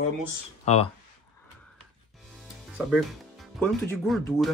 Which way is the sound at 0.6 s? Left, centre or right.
Left.